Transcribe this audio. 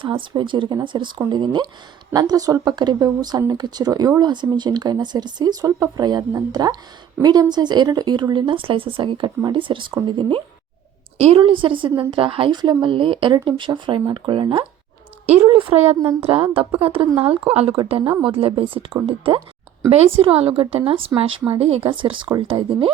ಸಾಸಿವೆ, ಜೀರಿಗೆನ ಸೇರಿಸ್ಕೊಂಡಿದ್ದೀನಿ. ನಂತರ ಸ್ವಲ್ಪ ಕರಿಬೇವು, ಸಣ್ಣ ಹೆಚ್ಚಿರೋ 7 ಹಸಿಮೆಣಸಿನ್ಕಾಯಿನ ಸೇರಿಸಿ ಸ್ವಲ್ಪ ಫ್ರೈ ಆದ ನಂತರ ಮೀಡಿಯಮ್ ಸೈಜ್ 2 ಈರುಳ್ಳಿನ ಸ್ಲೈಸಸ್ ಆಗಿ ಕಟ್ ಮಾಡಿ ಸೇರಿಸ್ಕೊಂಡಿದ್ದೀನಿ. ಈರುಳ್ಳಿ ಸೇರಿಸಿದ ನಂತರ ಹೈ ಫ್ಲೇಮಲ್ಲಿ 2 ನಿಮಿಷ ಫ್ರೈ ಮಾಡ್ಕೊಳ್ಳೋಣ. ಈರುಳ್ಳಿ ಫ್ರೈ ಆದ ನಂತರ ದಪ್ಪ ಗಾತ್ರದ 4 ಆಲೂಗಡ್ಡೆನ ಮೊದಲೇ ಬೇಯಿಸಿಟ್ಕೊಂಡಿದ್ದೆ. ಬೇಯಿಸಿರೋ ಆಲೂಗಡ್ಡೆನ ಸ್ಮ್ಯಾಶ್ ಮಾಡಿ ಈಗ ಸೇರಿಸ್ಕೊಳ್ತಾ ಇದ್ದೀನಿ.